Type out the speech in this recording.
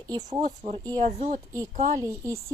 І фосфор, і азот, і калій, і сіль.